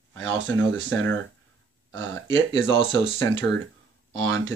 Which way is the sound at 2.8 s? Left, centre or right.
Right.